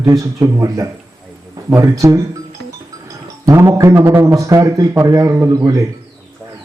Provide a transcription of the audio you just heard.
ഉദ്ദേശിച്ചൊന്നുമല്ല, മറിച്ച് നാമൊക്കെ നമ്മുടെ നമസ്കാരത്തിൽ പറയാറുള്ളത് പോലെ.